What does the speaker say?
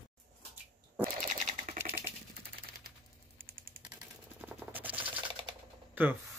The